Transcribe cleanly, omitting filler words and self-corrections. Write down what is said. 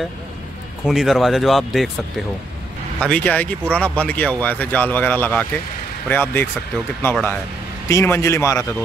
खूनी दरवाज़ा जो आप देख सकते हो। अभी क्या है कि पुराना बंद किया हुआ है ऐसे जाल वगैरह लगा के, और आप देख सकते हो कितना बड़ा है, 3 मंजिल इमारत है दोस्तों।